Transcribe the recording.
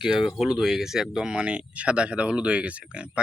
কীভাবে হলুদ হয়ে গেছে, একদম মানে সাদা সাদা হলুদ হয়ে গেছে।